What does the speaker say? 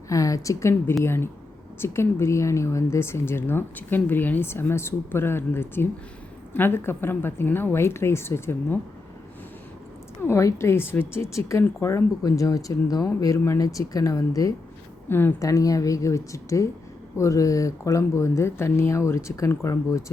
Chicken biryani. Chicken biryani வந்து செஞ்சுருந்தோம். Chicken biryani செம்ம சூப்பராக இருந்துச்சு. அதுக்கப்புறம் பார்த்திங்கன்னா ஒயிட் ரைஸ் வச்சுருந்தோம். ஒயிட் ரைஸ் வச்சு சிக்கன் குழம்பு கொஞ்சம் வச்சுருந்தோம். வெறுமனே சிக்கனை வந்து தனியாக வேக வச்சுட்டு ஒரு குழம்பு வந்து தனியாக ஒரு சிக்கன் குழம்பு வச்சு.